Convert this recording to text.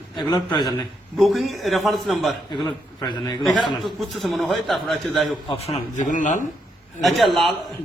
এগুলোর প্রয়োজন নেই। Booking reference number. এগুলোর প্রয়োজন নেই, এগুলো অপশনাল। এখানে তো খুঁজতেছে মনে হয়, তারপরে আচ্ছা যাই হোক। অপশনাল, যেগুলো লাল। আচ্ছা, লাল।